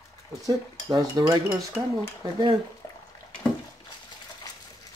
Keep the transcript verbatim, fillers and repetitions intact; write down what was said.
That's it. That's the regular scramble right there.